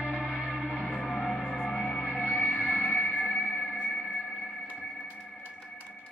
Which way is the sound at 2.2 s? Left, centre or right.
Left.